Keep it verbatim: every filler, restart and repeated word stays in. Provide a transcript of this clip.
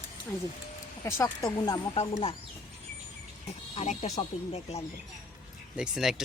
এই যে একটা শক্ত গুনা, মোটা গুনা, আর একটা শপিং ব্যাগ লাগবে। দেখছেন একটা।